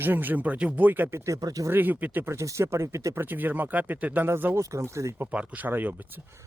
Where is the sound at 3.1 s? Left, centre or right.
Right.